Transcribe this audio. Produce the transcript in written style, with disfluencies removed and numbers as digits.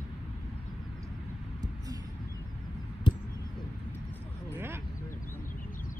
Yeah.